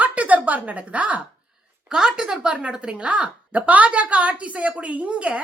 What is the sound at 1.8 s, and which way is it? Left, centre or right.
Speech, centre.